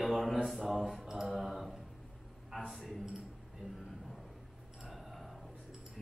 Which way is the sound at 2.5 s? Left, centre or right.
Centre.